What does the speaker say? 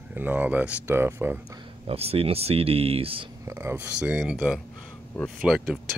and all that stuff. I've seen the CDs. I've seen the reflective